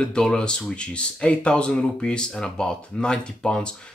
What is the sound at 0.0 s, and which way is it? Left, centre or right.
Speech, centre.